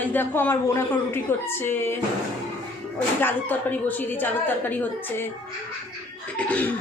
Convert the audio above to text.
এই দেখো আমার বোন এখন রুটি করছে, ওইদিকে আলুর তরকারি বসিয়ে দিয়েছে, আলুর তরকারি হচ্ছে।